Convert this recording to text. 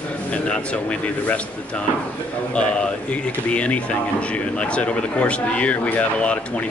and not so windy the rest of the time. It could be anything in June. Like I said, over the course of the year, we have a lot of 20.